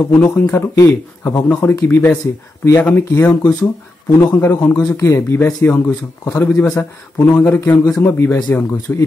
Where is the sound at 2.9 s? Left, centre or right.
Left.